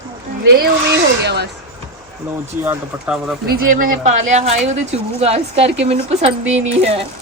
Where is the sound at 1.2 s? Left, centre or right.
Right.